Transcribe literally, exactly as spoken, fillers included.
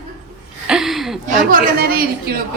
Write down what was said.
ഞാൻ കൊറേ നേരം ഇരിക്കണു.